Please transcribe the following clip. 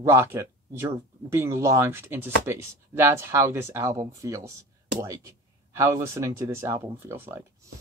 Rocket. You're being launched into space. That's how this album feels like. How listening to this album feels like.